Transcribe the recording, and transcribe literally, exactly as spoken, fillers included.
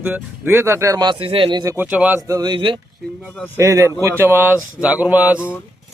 দুই হাজার টাকার মাছ দিছে, নিচে কোচা মাছ দিয়েছে। এই দেন কোচা মাছ, জাগুর মাছ।